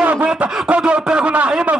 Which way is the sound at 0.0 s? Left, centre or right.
Right.